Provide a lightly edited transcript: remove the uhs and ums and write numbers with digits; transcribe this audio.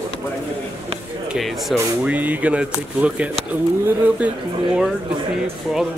Okay, so we're gonna take a look at a little bit more to see for all the